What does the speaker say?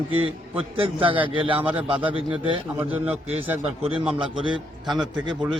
কি প্রত্যেক জায়গায় গেলে আমার বাধা বিঘ্ন দেয়, আমার জন্য কেস একবার করি, মামলা করি, থানার থেকে পুলিশ।